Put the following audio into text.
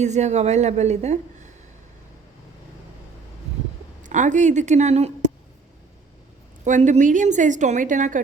ಈಸಿಯಾಗಿ ಅವೈಲಬಲ್ ಇದೆ. ಹಾಗೆ ಇದಕ್ಕೆ ನಾನು ಒಂದು ಮೀಡಿಯಮ್ ಸೈಜ್ ಟೊಮೆಟೊನ ಕಟ್.